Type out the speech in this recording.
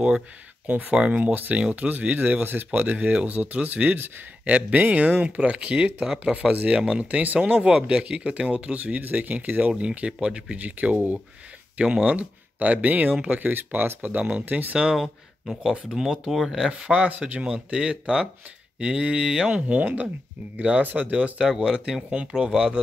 Conforme eu mostrei em outros vídeos, aí vocês podem ver os outros vídeos. É bem amplo aqui, tá? Para fazer a manutenção. Não vou abrir aqui, que eu tenho outros vídeos aí. Quem quiser o link aí pode pedir que eu mando, tá? É bem amplo aqui o espaço para dar manutenção no cofre do motor. É fácil de manter, tá? E é um Honda, graças a Deus até agora tenho comprovado.